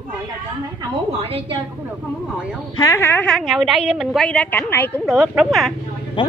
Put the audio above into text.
Ngồi đâu cho mấy, không muốn ngồi đây chơi cũng được, không muốn ngồi đâu. Ha ha ha, ngồi đây để mình quay ra cảnh này cũng được, đúng rồi.